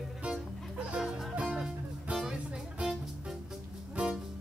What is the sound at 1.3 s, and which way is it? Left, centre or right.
Music, right.